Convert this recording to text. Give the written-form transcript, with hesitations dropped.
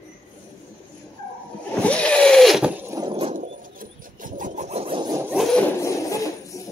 (no speech)